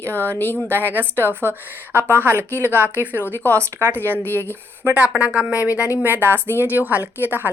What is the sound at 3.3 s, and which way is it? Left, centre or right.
Speech, right.